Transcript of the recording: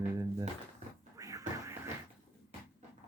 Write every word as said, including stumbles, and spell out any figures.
Elinde.